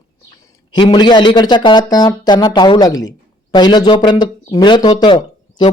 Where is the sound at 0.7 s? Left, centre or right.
Centre.